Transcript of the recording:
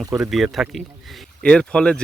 করে দিয়ে থাকি। এর ফলে।